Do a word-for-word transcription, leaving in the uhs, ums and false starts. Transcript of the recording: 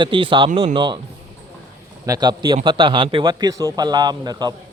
ตีสามนู่นเนาะ นะครับเตรียมภัตตาหารไปวัดพิษโสภารามนะครับ